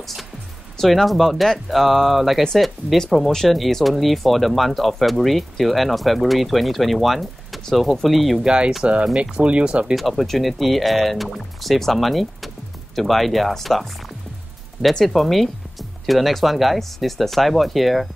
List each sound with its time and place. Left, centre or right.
0.7 s speech: centre
8.5 s speech: right
9.9 s speech: centre
15.0 s speech: centre